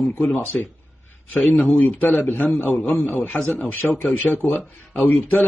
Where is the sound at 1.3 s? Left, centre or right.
Left.